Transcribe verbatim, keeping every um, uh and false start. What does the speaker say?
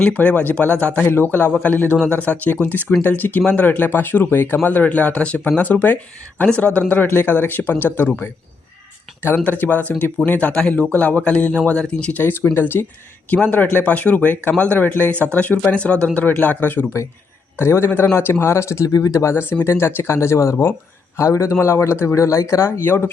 फळे भाजीपाला जात आहे. लोकल आवक आलेली दोन हजार सातशे एकोणतीस क्विंटलची. किमान दर भेटला पाचशे रुपये, कमाल दर भेटले अठराशे पन्नास रुपये आणि सर्वात दर भेटले एक हजार एकशे पंच्याहत्तर रुपये. त्यानंतरची बाजार समिती पुणे जात आहे. लोकल आवक आलेली नऊ हजार तीनशे चाळीस क्विंटलची. किमान दर भेटले पाचशे रुपये, कमाल दर भेटले सतराशे रुपये आणि सर्वात दर भेटले अकराशे रुपये. तर हे होते मित्रांनो आजचे महाराष्ट्रातील विविध बाजार समित्यांचे आजचे कांद्याचे बाजारभाव. हा व्हिडिओ तुम्हाला आवडला तर व्हिडिओ लाईक करा. युट्यूब.